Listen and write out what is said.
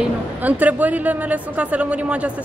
Întrebările mele sunt ca să lămurim această